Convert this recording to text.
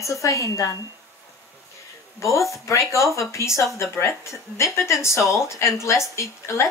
Zu verhindern. Both break off a piece of the bread, dip it in salt and let